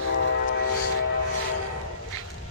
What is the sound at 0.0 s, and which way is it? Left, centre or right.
Train, left.